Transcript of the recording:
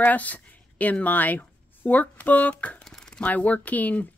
In my workbook, my working